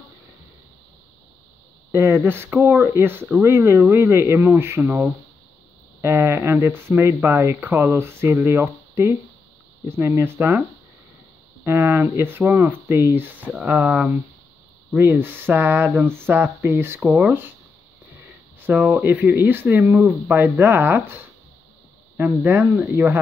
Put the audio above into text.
The score is really, really emotional, and it's made by Carlo Siliotti. His name is that. And it's one of these real sad and sappy scores. So if you're easily moved by that, and then you